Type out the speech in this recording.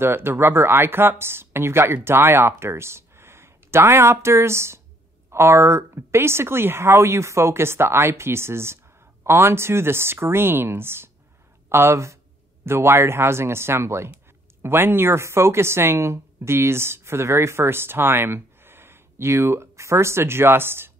The rubber eye cups, and you've got your diopters. Diopters are basically how you focus the eyepieces onto the screens of the wired housing assembly. When you're focusing these for the very first time, you first adjust